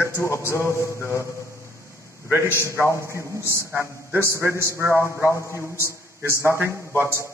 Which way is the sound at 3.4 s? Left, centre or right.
Right.